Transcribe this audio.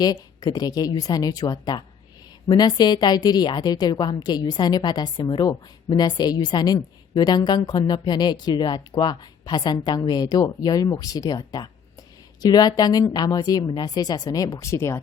그들에게 유산을 주었다. 므낫세의 딸들이 아들들과 함께 유산을 받았으므로 므낫세의 유산은 요단강 건너편의 길르앗과 바산 땅 외에도 10몫이 되었다. 길르앗 땅은 나머지 므낫세 자손의 몫이 되었다.